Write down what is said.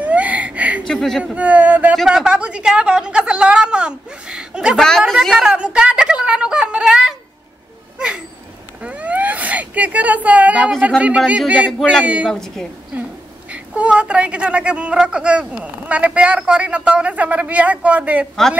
चुप रहो, चुप रहो। चुप। बाबूजी क्या बा, उनका से लड़म हम, उनका से लड़बे करम। का देखल रहनु घर में रे? केकरा सहारे बाबूजी घर में बड़न, जो जाके गोड़ लाग बाबूजी के। कुहत रही कि जोना के रख माने प्यार करी न तौने से हमर बियाह क दे। हाँ।